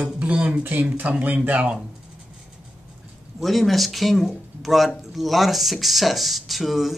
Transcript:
The balloon came tumbling down. William S. King brought a lot of success to